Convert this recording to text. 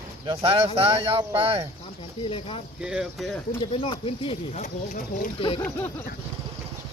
เลี้ยวซ้ายเลี้ยวซ้ายยาวไป ตามแผนที่เลยครับ โอเคโอเค คุณจะไปนอกพื้นที่ดิ ครับผมครับผม เบรก